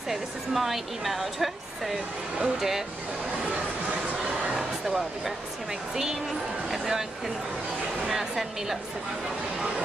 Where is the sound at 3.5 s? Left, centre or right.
Right.